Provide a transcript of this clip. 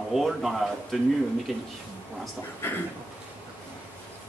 Rôle dans la tenue mécanique pour l'instant.